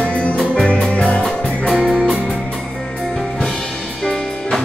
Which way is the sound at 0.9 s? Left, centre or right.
Left.